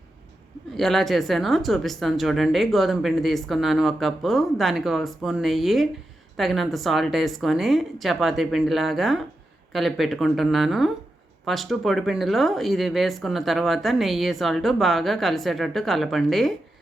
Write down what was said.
ఎలా చేశానో చూపిస్తాను చూడండి. గోధుమ పిండి తీసుకున్నాను ఒక కప్పు, దానికి ఒక స్పూన్ నెయ్యి, తగినంత సాల్ట్ వేసుకొని చపాతీ పిండిలాగా కలిపి పెట్టుకుంటున్నాను. ఫస్ట్ పొడి పిండిలో ఇది వేసుకున్న తర్వాత నెయ్యి సాల్ట్ బాగా కలిసేటట్టు కలపండి.